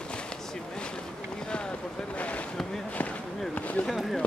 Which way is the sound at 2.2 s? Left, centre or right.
Left.